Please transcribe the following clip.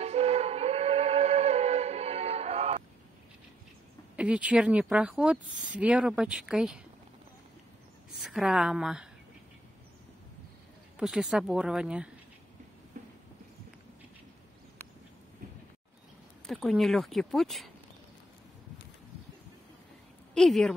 Вечерний проход с вербочкой с храма после соборования. Такой нелегкий путь. И верба.